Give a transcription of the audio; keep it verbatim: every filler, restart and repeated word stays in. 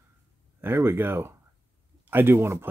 There we go. I do want to play.